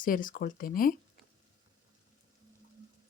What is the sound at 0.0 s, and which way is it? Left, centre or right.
Speech, left.